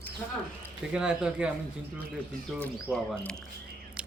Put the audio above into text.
હા. તે કે ના તો કે અમે ચિંટુડું દે ચિંટુડું મૂકવા આવવાનો.